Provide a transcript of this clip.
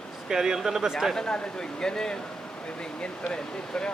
കരിയറിൽ തന്നെ ബെസ്റ്റ്. ഞാൻ തന്നെ ആലോചിച്ചു, ഇങ്ങനെ ഇത് ഇങ്ങനെ ഇത്ര എന്റെ ഇത്ര.